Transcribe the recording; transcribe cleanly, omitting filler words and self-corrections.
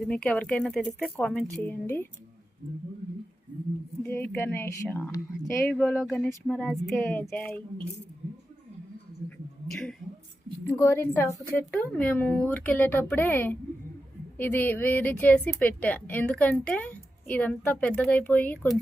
మీకు ఎవరికైనా తెలిస్తే కామెంట్ చేయండి. జై గణేష, జై బోలో గణేష్ మహారాజ్ కే జై. గోరింటాకు చెట్టు మేము ఊరికి వెళ్ళేటప్పుడే ఇది విరిచేసి పెట్టా, ఎందుకంటే ఇదంతా పెద్దగా అయిపోయి కొంచెం.